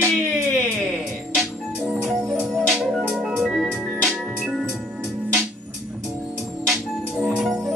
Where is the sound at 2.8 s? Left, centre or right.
Centre.